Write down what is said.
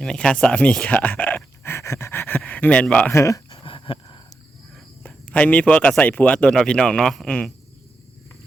ช่ไหมคะสามีคะ แม่นบ่ ไผมีผัวก็ใช้ผัวตั่วเนาะพี่น้องเนาะ